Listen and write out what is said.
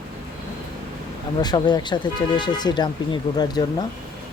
আমরা সবাই একসাথে চলে এসেছি ডাম্পিংয়ে ঘোরার জন্য।